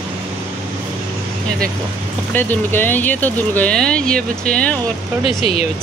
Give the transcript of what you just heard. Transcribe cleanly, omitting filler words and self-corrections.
ये देखो कपड़े धुल गए हैं, ये तो धुल गए हैं, ये बचे हैं और थोड़े से ये बचे।